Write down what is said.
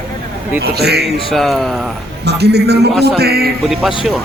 Dito tayo ngayon sa Makinig ng mabuti. Liwasang Bonifacio.